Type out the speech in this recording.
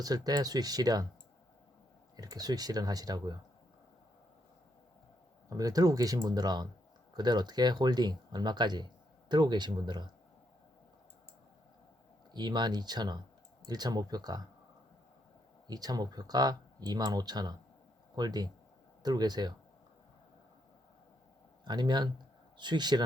때 수익 실현, 이렇게 수익 실현 하시라고요. 그럼 이거 들고 계신 분들은 그대로 어떻게 홀딩 얼마까지 들고 계신 분들은 22,000원 1차 목표가, 2차 목표가 25,000원 홀딩 들고 계세요. 아니면 수익 실현.